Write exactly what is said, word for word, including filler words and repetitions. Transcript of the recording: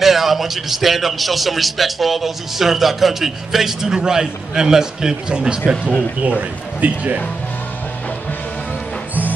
Now I want you to stand up and show some respect for all those who served our country. Face to the right, and let's give some respect to Old Glory. D J.